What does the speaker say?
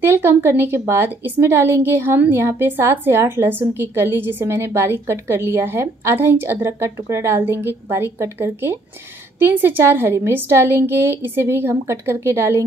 तेल कम करने के बाद इसमें डालेंगे हम यहाँ पे 7 से 8 लहसुन की कली, जिसे मैंने बारीक कट कर लिया है। आधा इंच अदरक का टुकड़ा डाल देंगे बारीक कट करके। 3 से 4 हरी मिर्च डालेंगे, इसे भी हम कट करके डालेंगे।